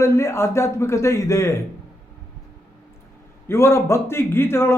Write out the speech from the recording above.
ಆಧ್ಯಾತ್ಮಿಕತೆ ಇದೆ. ಇವರ ಭಕ್ತಿ ಗೀತೆಗಳ.